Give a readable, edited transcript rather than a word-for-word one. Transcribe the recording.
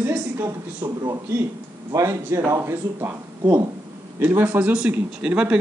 Esse campo que sobrou aqui vai gerar o resultado. Como? Ele vai fazer o seguinte, ele vai pegar